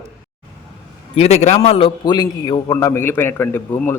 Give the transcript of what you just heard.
వివిధ గ్రామాల్లో పూలింగ్కి ఇవ్వకుండా మిగిలిపోయినటువంటి భూములు.